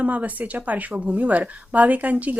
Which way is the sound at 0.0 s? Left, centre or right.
Right.